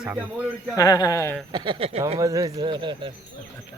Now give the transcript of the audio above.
Hammasi.